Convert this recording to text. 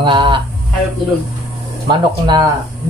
Mga Hayop na doon. Manok na.